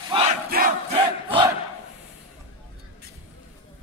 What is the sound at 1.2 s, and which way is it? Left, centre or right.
Crowd, centre.